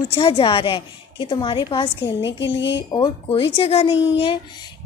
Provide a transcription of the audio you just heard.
पूछा जा रहा है कि तुम्हारे पास खेलने के लिए और कोई जगह नहीं है।